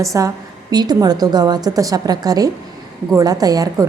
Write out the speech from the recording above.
जसा पीठ मळतो गव्हाचं तशा प्रकारे गोळा तयार करू.